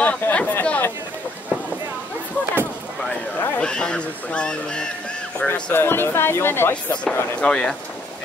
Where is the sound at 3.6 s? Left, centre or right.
Centre.